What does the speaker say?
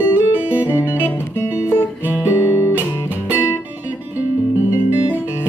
(no speech)